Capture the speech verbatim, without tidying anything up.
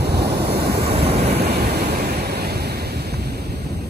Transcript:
(no speech)